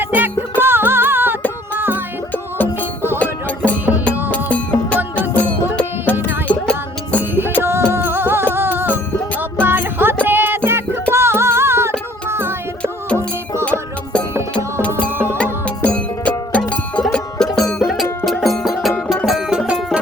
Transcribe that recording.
দেখবো তোমায়, তুমি বড় প্রিয়। বন্ধু তুমি নাই কান্দিও, অপার হতে দেখবো তোমায়, তুমি পরম প্রিয়।